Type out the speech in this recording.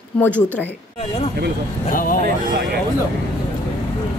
मौजूद रहे।